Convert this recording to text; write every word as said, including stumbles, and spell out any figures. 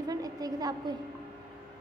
Friend, इस तरीके से आपको।